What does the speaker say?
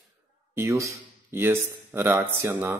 I już jest reakcja na